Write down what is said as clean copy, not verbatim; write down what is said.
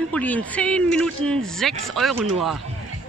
Trampolin, 10 Minuten, 6 Euro nur.